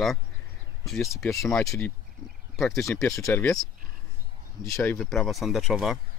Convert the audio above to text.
31 maj, czyli praktycznie 1 czerwiec. Dzisiaj wyprawa sandaczowa.